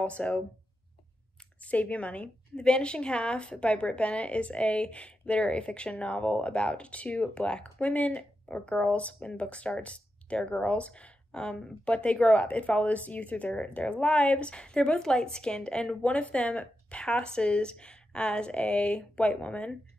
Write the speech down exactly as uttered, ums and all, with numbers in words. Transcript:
Also, save you money. The Vanishing Half by Brit Bennett is a literary fiction novel about two black women, or girls. When the book starts, they're girls, um, but they grow up. It follows you through their, their lives. They're both light-skinned, and one of them passes as a white woman.